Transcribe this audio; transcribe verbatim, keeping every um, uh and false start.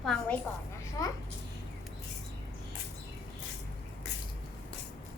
วางไว้ก่อนนะคะ